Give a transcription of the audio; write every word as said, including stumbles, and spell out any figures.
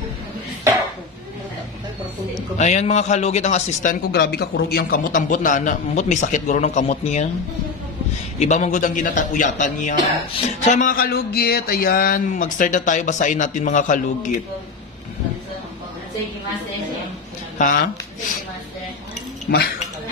Ayan mga kalugit, ang assistant ko, grabe ka kurog iyang kamot, ambot na ana, ambot may sakit guro ng kamot niya. Iba man gud ang ginatuyatan niya. So mga kalugit, ayan, mag-start na tayo, basahin natin mga kalugit. Sige, master. Ha? Sige, master. Ma-